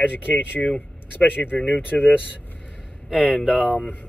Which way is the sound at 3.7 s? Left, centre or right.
Left.